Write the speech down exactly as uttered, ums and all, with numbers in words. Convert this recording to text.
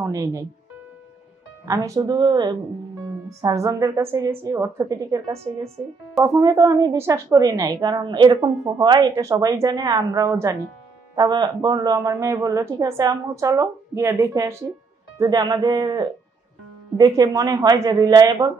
নেই নাই। আমি শুধু সার্জনদের কাছে গেছি, অর্থোপেডিকের কাছে গেছি। প্রথমে তো আমি বিশ্বাস করি নাই, কারণ এরকম হয় এটা সবাই জানে, আমরাও জানি। তারপর বললো, আমার মেয়ে বললো ঠিক আছে আম্মু চলো গিয়ে দেখে আসি, যদি আমাদের দেখে মনে হয় যে রিলায়েবল।